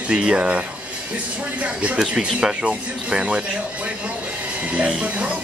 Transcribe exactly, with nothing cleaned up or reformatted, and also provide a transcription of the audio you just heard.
The uh, get this week's special, Spanwich, the